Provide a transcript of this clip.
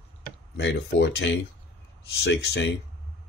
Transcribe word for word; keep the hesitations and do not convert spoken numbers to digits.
May the fourteenth, sixteenth.